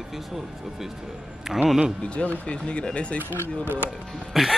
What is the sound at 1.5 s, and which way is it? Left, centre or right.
Speech, centre.